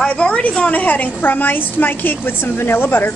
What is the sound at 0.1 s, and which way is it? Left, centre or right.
A woman's voice, left.